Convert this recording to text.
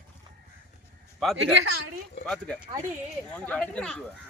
பாத்துக்க பாத்துக்க. அடி. வாங்கி அடிச்சு.